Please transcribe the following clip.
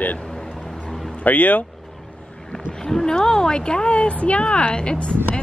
Are you? I don't know, I guess, yeah. It's